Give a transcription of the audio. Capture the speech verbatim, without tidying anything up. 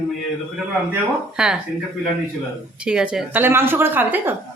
লক্ষ্মী ঠাকুর আনতে যাবো। হ্যাঁ। সেদিনকে পিলার নিয়ে চলে আসবো। ঠিক আছে, তাহলে মাংস করে খাবি, তাই তো?